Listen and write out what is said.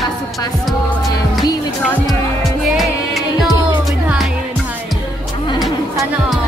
Paso-paso and be with honor. Yay! No, with high, with high. Sana all.